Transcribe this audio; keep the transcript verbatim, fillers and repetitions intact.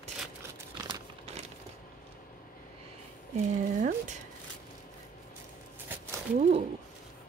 And, ooh.